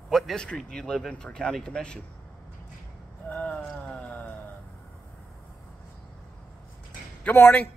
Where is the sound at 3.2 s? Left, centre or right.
Centre.